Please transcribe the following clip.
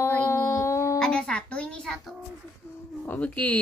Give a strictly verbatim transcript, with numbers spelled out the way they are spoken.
Ini ada satu, ini satu. Oh, begitu.